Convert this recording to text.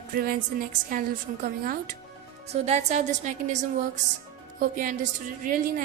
Prevents the next candle from coming out. So that's how this mechanism works. Hope you understood it really nicely.